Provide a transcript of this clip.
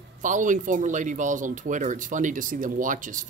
Following former Lady Vols on Twitter, it's funny to see them watch as